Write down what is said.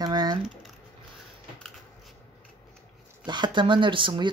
كمان لحتى ما نرسم.